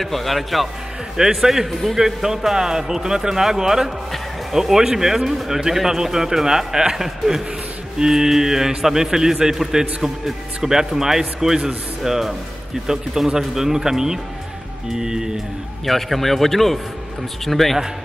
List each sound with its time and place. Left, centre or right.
0.0 s a man's voice: centre
1.1 s speech: centre
1.7 s a man's voice: centre
2.0 s speech: centre
15.8 s a man's voice: centre